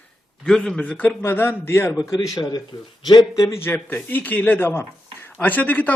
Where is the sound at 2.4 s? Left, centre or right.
Left.